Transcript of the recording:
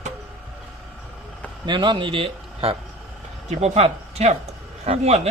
แน่นอนนี่ดิ ครับ จิบ่พลาดแทบทุกงวดเลย